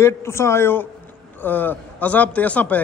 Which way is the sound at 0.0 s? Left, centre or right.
Centre.